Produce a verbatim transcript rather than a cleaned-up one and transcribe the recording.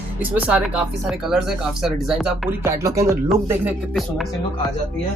इसमें सारे काफी सारे कलर्स हैं, काफी सारे डिजाइन। आप पूरी कैटलॉग के अंदर लुक देख रहे हैं, कितनी सुंदर सी लुक आ जाती है।